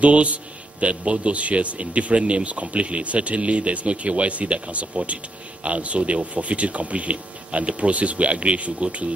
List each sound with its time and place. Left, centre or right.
0.0 s a man's voice: right